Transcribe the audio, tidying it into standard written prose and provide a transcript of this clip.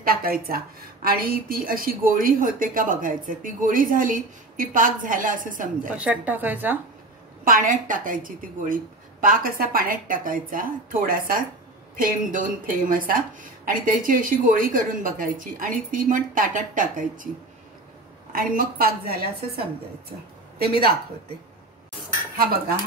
टाकायचा आणि ती अशी गोळी होते का बघायचं. ती गोळी झाली की पाक झाला असं समजायचं. कशात टाकायचा? पाण्यात टाकायची ती गोळी. पाक असा पाण्यात टाकायचा, थोडासा थेंब दोन थेंब असा, आणि त्याची अशी गोळी करून बघायची आणि ती मग ताटात टाकायची आणि मग पाक झाला असं समजायचं. ते मी दाखवते. हा बघा.